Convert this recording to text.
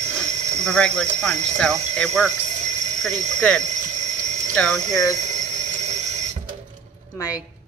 of a regular sponge, so it works pretty good. So here's my